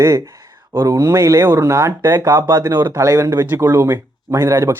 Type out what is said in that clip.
ஒரு உண்மையிலே ஒரு நாட்டை காப்பாத்தின ஒரு தலைவன் வச்சுக்கொள்வோமே மஹிந்த ராஜபக்ஷ.